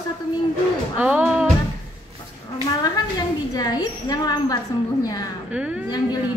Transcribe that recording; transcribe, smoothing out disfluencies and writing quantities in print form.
Satu minggu. Oh. Malahan yang dijahit yang lambat sembuhnya. Yang di